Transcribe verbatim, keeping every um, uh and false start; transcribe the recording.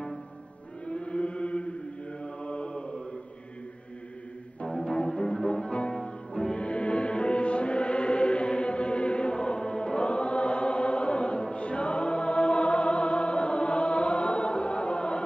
Rüya gibi.